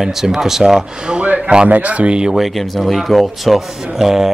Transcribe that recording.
Momentum, because our next three away games in the league are all tough.